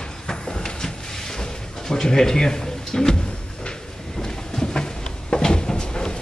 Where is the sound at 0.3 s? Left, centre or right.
Centre.